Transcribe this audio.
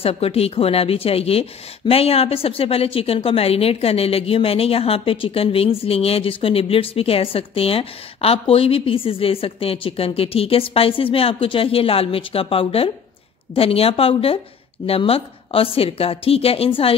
सबको ठीक होना भी चाहिए। मैं यहाँ पे सबसे पहले चिकन को मैरिनेट करने लगी हूँ। मैंने यहाँ पे चिकन विंग्स लिए हैं, जिसको निबलेट्स भी कह सकते हैं। आप कोई भी पीसेस ले सकते हैं चिकन के, ठीक है। स्पाइसेस में आपको चाहिए लाल मिर्च का पाउडर, धनिया पाउडर, नमक और सिरका, ठीक है। इन सारी